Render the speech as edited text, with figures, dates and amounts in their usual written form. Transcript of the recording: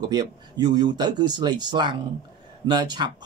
ខភាពយូរយូរទៅគឺស្លេកស្លាំងនៅឆាប់។